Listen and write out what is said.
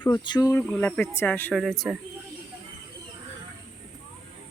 প্রচুর গোলাপের চাষ হয়েছে।